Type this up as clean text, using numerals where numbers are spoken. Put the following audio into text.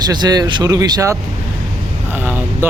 এসেছে সুরভি 7।